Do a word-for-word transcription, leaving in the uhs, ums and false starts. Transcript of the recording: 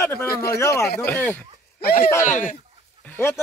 Pero no yo, va, no que aquí está, mire. Este